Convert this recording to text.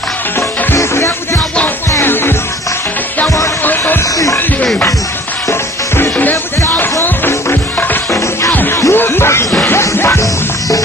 Is that what y'all want now? Y'all want to go sleep, baby? Is that what y'all want? Ow.